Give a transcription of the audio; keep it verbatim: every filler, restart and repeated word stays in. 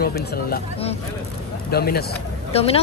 Robinson അല്ല, ഡൊമിനസ്. Domino.